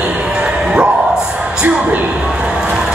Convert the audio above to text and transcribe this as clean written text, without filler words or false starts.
Ross Juby.